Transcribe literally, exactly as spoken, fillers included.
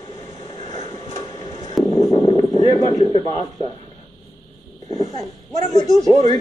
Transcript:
Jebat će te baca. Stani, moramo duže. Boro,